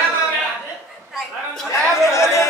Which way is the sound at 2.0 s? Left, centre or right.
Left.